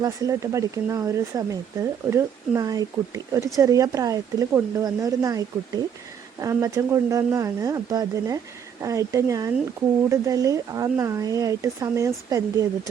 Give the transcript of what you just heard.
ക്ലാസ്സിലോട്ട് പഠിക്കുന്ന ആ ഒരു സമയത്ത് ഒരു നായ്ക്കുട്ടി, ഒരു ചെറിയ പ്രായത്തിൽ കൊണ്ടുവന്ന ഒരു നായ്ക്കുട്ടി അമ്മച്ചൻ കൊണ്ടുവന്നതാണ്. അപ്പോൾ അതിനെ ആയിട്ട് ഞാൻ കൂടുതൽ ആ നായയായിട്ട് സമയം സ്പെൻഡ് ചെയ്തിട്ടുണ്ട്.